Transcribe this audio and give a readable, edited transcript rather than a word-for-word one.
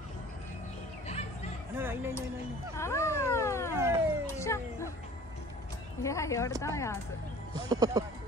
නෑ, ඉන්න ඉන්න ඉන්න ඉන්න. ආ. ෂා. එයා ඒවට තමයි ආස.